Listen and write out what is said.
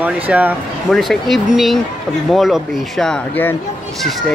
Mo ni siya evening of Mall of Asia. Again, this is the